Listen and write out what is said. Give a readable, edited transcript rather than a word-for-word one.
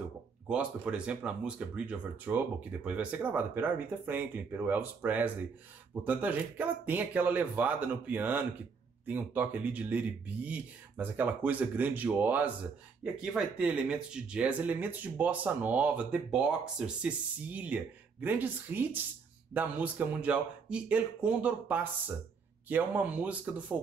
Gospel, por exemplo, na música Bridge Over Trouble, que depois vai ser gravada pela Aretha Franklin, pelo Elvis Presley, por tanta gente, porque ela tem aquela levada no piano, que tem um toque ali de Let It Be, mas aquela coisa grandiosa. E aqui vai ter elementos de jazz, elementos de bossa nova, The Boxer, Cecília, grandes hits da música mundial. E El Condor Passa, que é uma música do